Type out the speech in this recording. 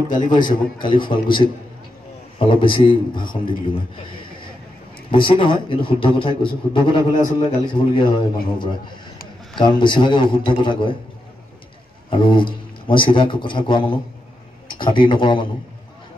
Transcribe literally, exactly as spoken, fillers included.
গালি পাৰিছে মোক কালি শুৱালকুছিত অলপ বেছি ভাষণ দি দিলোঁ মই। বেছি নহয়, কিন্তু শুদ্ধ কথাই কৈছোঁ। শুদ্ধ কথা ক'লে আচলতে গালি খাবলগীয়া হয় মানুহৰ পৰা, কাৰণ বেছিভাগে অশুদ্ধ কথা কয়। আৰু মই চিধা কথা কোৱা মানুহ, খাতিৰ নকৰা মানুহ।